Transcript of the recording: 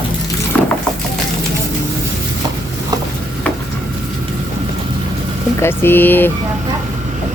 Terima kasih.